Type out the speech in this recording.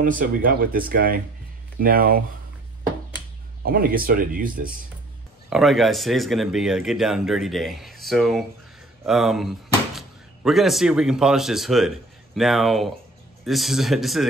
Bonus that we got with this guy. Now, I want to get started to use this. All right, guys, today's gonna be a get down and dirty day. So we're gonna see if we can polish this hood. Now, this is